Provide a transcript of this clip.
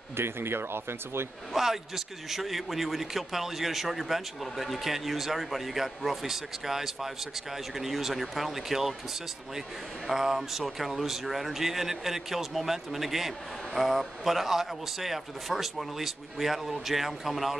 Get anything together offensively? Well, just because you're short, when you kill penalties, you got to shorten your bench a little bit, and you can't use everybody. You got roughly 6 guys, 5, 6 guys you're going to use on your penalty kill consistently, so it kind of loses your energy, and it kills momentum in the game. But I will say after the first one, at least we had a little jam coming out.